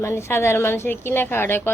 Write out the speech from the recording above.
মানে সাধারণ মানুষের কিনা খাওয়াটা।